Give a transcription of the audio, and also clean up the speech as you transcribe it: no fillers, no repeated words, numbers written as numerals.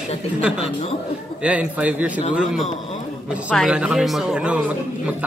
Dating ng ano. Yeah, in 5 years siguro magsisimula na kami 5 years, oo. Mag.